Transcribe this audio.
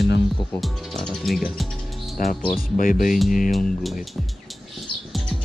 Ng kuko para tumigas. Tapos baybay nyo yung guhit.